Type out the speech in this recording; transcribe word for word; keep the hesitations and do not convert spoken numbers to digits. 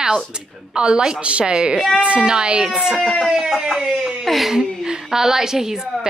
Out our light show tonight. Our light show, he's